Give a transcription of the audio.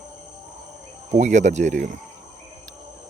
പൂക്കിക്കകത്തടിച്ച് കയറിയിരിക്കുന്നു.